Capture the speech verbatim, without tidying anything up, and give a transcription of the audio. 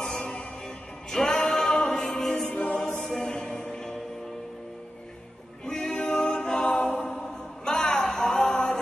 Drowning is no sin. You know my heart.